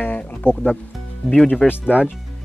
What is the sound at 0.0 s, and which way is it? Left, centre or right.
Music, left.